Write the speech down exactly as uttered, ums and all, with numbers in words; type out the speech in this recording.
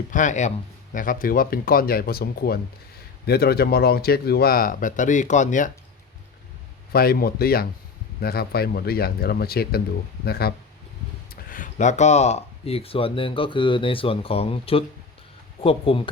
สิบห้า แอมป์นะครับ ถือว่าเป็นก้อนใหญ่พอสมควร เดี๋ยวเราจะมาลองเช็คดูว่าแบตเตอรี่ก้อนนี้ ไฟหมดหรือยังนะครับ ไฟหมดหรือยัง เดี๋ยวเรามาเช็คกันดูนะครับ แล้วก็อีกส่วนหนึ่งก็คือในส่วนของชุด ควบคุม